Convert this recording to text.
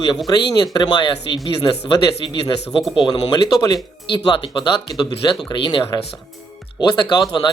В Україні, тримає свій бізнес, веде свій бізнес в окупованому Мелітополі і платить податки до бюджету країни-агресора. Ось така от вона.